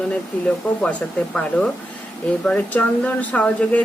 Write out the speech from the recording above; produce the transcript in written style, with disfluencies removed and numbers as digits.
তিলকও বসাতে পারো। এরপরে চন্দন সহযোগে।